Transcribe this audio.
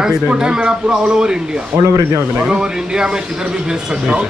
Transport है मेरा पूरा all over India. All over India में मिलेगा। ऑल ओवर इंडिया में किधर भी भेज सकता हूँ।